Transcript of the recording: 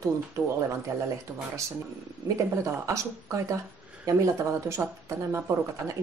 Tuntuu olevan täällä Lehtovaarassa? Miten paljon täällä on asukkaita ja millä tavalla te saatte nämä porukat aina?